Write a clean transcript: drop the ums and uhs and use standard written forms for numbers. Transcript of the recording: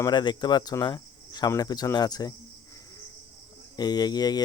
ক্যামেরায় দেখতে পাচ্ছ না, সামনে পিছনে আছে। এই এগিয়ে এগিয়ে।